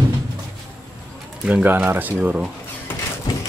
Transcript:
Ganggana ra siguro.